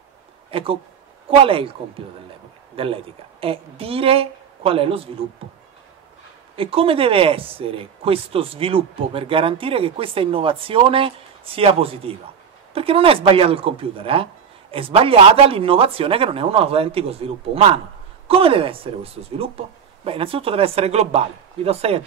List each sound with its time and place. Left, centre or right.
0.5 s a sound: centre
1.4 s speech: centre
2.7 s speech: right
6.5 s speech: right